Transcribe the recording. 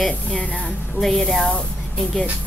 And lay it out and get